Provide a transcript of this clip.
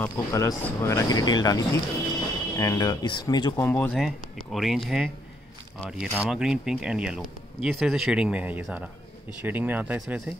आपको कलर्स वगैरह की डिटेल डाली थी। एंड इसमें जो कॉम्बोज हैं, एक ऑरेंज है और ये Rama green, pink and yellow, ये इस तरह से शेडिंग में है। ये सारा ये शेडिंग में आता है इस तरह से।